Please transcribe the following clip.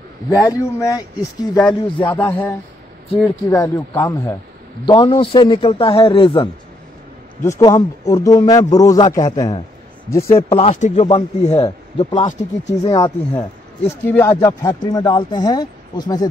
Value में इसकी value ज़्यादा है, चीड़ की वैल्यू कम है। दोनों से निकलता है रेजन, जिसको हम उर्दू में बरोज़ा कहते हैं, जिससे प्लास्टिक जो बनती है, जो प्लास्टिक की चीज़ें आती हैं, इसकी भी आज जब फैक्ट्री में डालते हैं उसमें से।